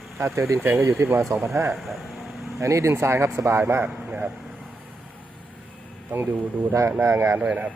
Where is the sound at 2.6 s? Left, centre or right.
Right.